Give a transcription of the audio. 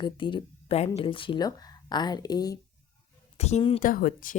আকৃতির প্যান্ডেল ছিল। আর এই থিমটা হচ্ছে।